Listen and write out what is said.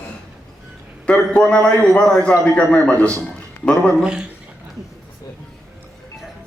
तर कोणालाही उभा राहायचा अधिकार नाही माझ्यासमोर, बरोबर ना?